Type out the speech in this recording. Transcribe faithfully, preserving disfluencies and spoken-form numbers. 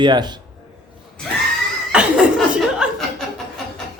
Yer.